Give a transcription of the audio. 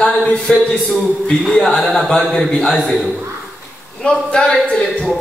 Kani bi fetisu bilia alana bandere bi azelo. Not directly.